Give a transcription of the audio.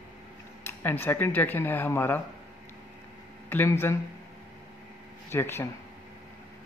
And second reaction है हमारा Clemmensen reaction.